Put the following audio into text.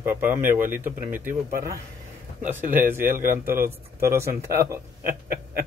Papá, mi abuelito Primitivo Parra, así le decía el gran toro, toro sentado.